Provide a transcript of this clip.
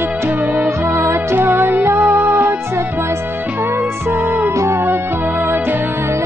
To heart our Lord's advice and serve our God.